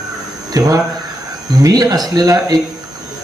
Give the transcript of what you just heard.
तेव्हा मी असलेला एक.